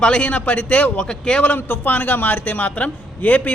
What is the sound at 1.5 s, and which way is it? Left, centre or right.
A man's voice, left.